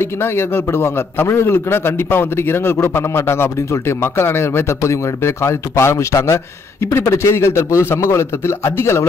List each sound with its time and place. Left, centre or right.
0.0 s a man's voice: left